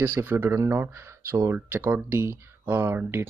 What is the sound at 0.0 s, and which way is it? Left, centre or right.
Speech, right.